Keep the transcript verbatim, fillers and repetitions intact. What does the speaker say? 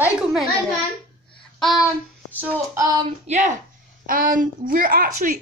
Lego Men in it. Um, so, um, yeah. And we're actually